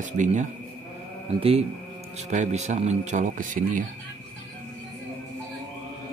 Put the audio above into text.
USB-nya nanti supaya bisa mencolok ke sini ya.